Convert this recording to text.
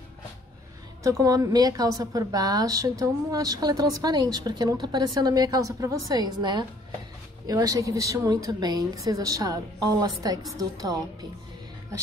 Tô com uma meia calça por baixo, então não acho que ela é transparente, porque não tá aparecendo a meia calça pra vocês, né? Eu achei que vestiu muito bem. O que vocês acharam? Ó o lastex do top.